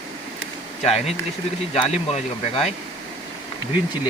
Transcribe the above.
Chinese recipe कशी जालिम बनवायची कंप्या काय? Green chilli.